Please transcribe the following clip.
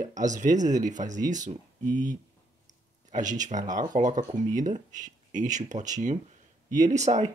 Às vezes ele faz isso e a gente vai lá, coloca a comida, enche o potinho e ele sai.